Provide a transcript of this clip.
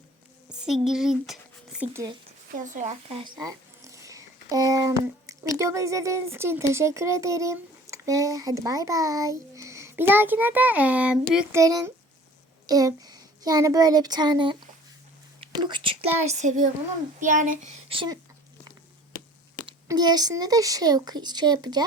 Sigrid. Sigrid yazıyor arkadaşlar. Videomu izlediğiniz için teşekkür ederim. Ve hadi bay bay. Bir dahakine de büyüklerin yani böyle bir tane, bu küçükler seviyor bunu. Yani şimdi diğerisinde de şey yapacağız.